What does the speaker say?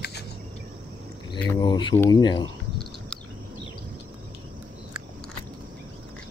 Yung uso niya, oh.